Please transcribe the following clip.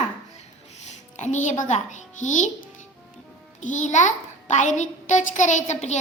आणि हे बघा, हिला पायाने टच करायचा. प्रिय.